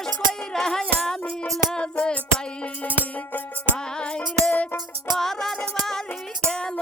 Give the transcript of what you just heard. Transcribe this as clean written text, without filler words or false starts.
কইরা আমি না যে পাই। হাই রে, পরার বাড়ি কেন?